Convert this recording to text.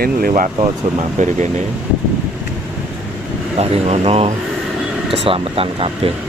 Lewat aja mampir kene. Paringono keselamatan kabeh.